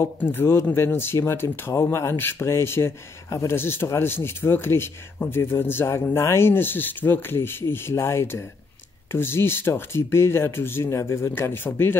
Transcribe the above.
Würden, wenn uns jemand im Traume anspräche, aber das ist doch alles nicht wirklich, und wir würden sagen, nein, es ist wirklich, ich leide. Du siehst doch die Bilder, du siehst, na, wir würden gar nicht von Bildern